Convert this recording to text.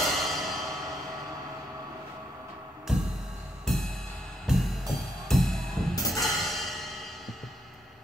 (no speech)